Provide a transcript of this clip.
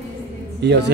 Y yo sí.